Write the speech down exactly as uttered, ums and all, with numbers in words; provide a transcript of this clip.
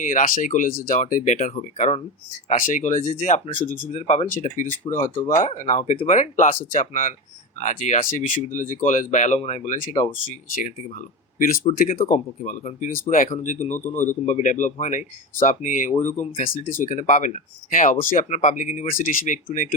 রাজশাহী কলেজে যাওয়াটাই বেটার হবে, কারণ রাজশাহী কলেজে যে আপনার সুযোগ সুবিধা পাবেন সেটা পিরোজপুরে হয়তো বা নাও পেতে পারেন। প্লাস হচ্ছে আপনার যে রাজশাহী বিশ্ববিদ্যালয়ের যে কলেজ বা অ্যালুমনাই বলেন সেটা অবশ্যই সেখান থেকে ভালো, পিরোজপুর থেকে তো কমপক্ষে ভালো, কারণ পিরোজপুরে এখনও যেহেতু নতুন ওইরকমভাবে ডেভেলপ হয় নাই, সো আপনি ওইরকম ফ্যাসিলিটিস ওইখানে পাবেন না। হ্যাঁ, অবশ্যই আপনার পাবলিক ইউনিভার্সিটি হিসেবে একটু না একটু।